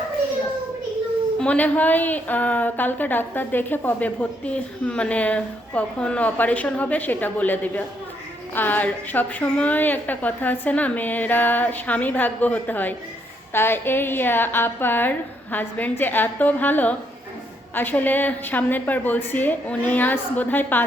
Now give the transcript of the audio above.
মনে হয় কালকে ডাক্তার দেখে কবে ভর্তি, মানে কখন অপারেশন হবে সেটা বলে দেবে। আর সব সময় একটা কথা আছে না, মেয়েরা স্বামী ভাগ্য হতে হয়। তাই এই আপার হাজব্যান্ড যে এত ভালো, আসলে সামনের পর বলছি, উনি আজ বোধহয় 5